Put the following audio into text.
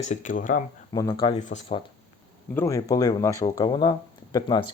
10 кг монокалій фосфат. Другий полив нашого кавуна 15.